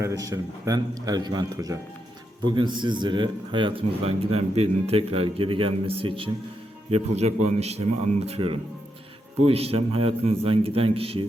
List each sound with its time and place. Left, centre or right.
0.0 s a man's voice: centre